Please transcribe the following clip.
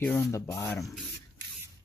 Here on the bottom.